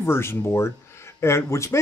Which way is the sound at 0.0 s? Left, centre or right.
Left.